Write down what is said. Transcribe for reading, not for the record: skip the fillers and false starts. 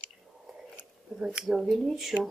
Давайте я увеличу.